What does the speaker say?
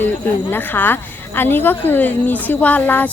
อื่นๆนะคะ อันนี้ก็คือมีชื่อว่าลา